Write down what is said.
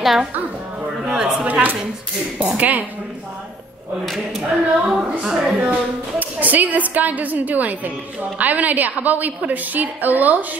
Now. Okay, let's see what happens. Okay. See, this guy doesn't do anything. I have an idea. How about we put a little sheet.